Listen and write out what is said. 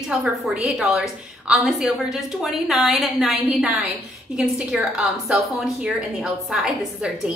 Retail for $48, on the sale for just $29.99. You can stick your cell phone here in the outside. This is our day